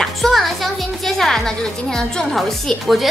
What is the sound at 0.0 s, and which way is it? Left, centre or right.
Speech, centre.